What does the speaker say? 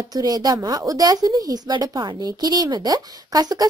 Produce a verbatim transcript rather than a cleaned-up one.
වතුරේ දමා උදෑසන හිස් බඩ පානය කිරීමද කසක.